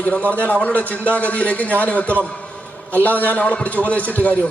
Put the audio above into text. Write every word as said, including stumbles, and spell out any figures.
എന്ന് പറഞ്ഞാൽ അവളുടെ ചിന്താഗതിയിലേക്ക് ഞാനും എത്തണം. അല്ലാതെ ഞാൻ അവളെ പിടിച്ച് ഉപദേശിച്ചിട്ട് കാര്യമുണ്ട്.